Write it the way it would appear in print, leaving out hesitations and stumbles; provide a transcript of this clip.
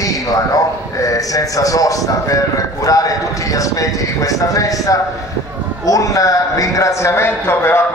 No? Senza sosta per curare tutti gli aspetti di questa festa. Un ringraziamento però a